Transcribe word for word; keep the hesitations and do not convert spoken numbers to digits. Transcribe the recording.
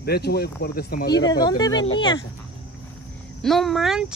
De hecho, voy a ocupar de esta madera para ¿Y de dónde venía? terminar la casa. No manches.